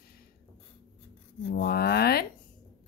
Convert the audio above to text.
One.